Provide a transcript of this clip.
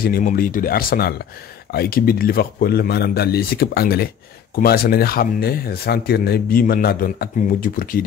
Si ni moom la ñuy tuddee Arsenal. Équipe bi di Liverpool, maanaam daal les équipes anglais commencé nañu xam ne sentir ne bii mën naa doon at mu mujj pour kii.